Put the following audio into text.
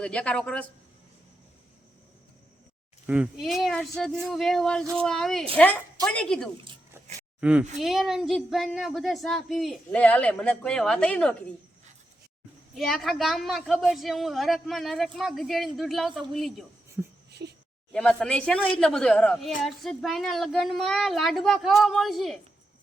દેકારો કરસ. એ હર્ષદ નું વ્યવહાર જોવા આવે. હે, કોને કીધું? એ રણજીતભાઈ ના બધા સા પીવે. લે હાલે, મને તો કોઈ વાત ન કરી. એ આખા ગામમાં ખબર છે, હું હરખમાં નરકમાં ગધેડીને દૂધ લાવતા ભૂલી ગયો. એમાં તને શેનો એટલો બધો હરખ? એ હર્ષદભાઈ ના લગ્નમાં લાડવા ખાવા મળશે.